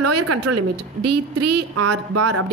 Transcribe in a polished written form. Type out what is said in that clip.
Lower control limit D3R bar.